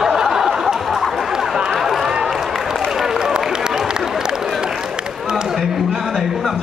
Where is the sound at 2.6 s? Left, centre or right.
Centre.